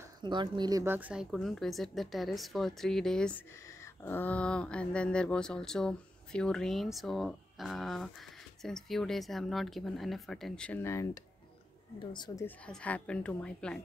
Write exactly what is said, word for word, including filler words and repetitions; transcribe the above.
Got mealybugs. I couldn't visit the terrace for three days, uh, and then there was also few rain. So uh, since few days I have not given enough attention, and so this has happened to my plant.